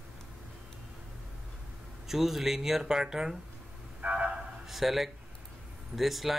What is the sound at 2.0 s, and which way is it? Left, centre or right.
Speech, centre.